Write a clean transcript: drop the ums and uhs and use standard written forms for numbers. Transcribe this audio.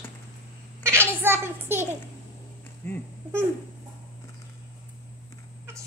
I just love you.